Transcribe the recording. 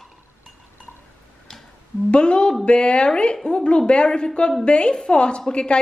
Blueberry. O blueberry ficou bem forte, porque caiu.